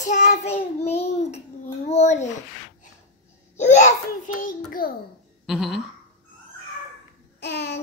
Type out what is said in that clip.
Everything water. You everything go. Mm-hmm. And.